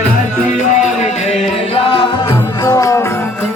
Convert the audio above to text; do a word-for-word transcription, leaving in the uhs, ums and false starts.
રસિયો રે. ગમતો.